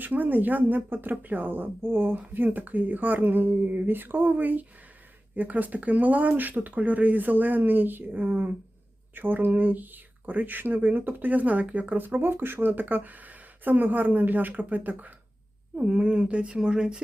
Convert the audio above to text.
В мене я не потрапляла, бо він такий гарний військовий, якраз такий меланж, тут кольори зелений, чорний, коричневий. Ну, тобто я знаю, як розфарбовка, що вона така саме гарна для шкарпеток. Ну, мені здається, можна і ці.